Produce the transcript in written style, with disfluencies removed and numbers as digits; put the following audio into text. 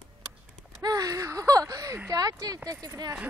Čaute, vítajte pri našom.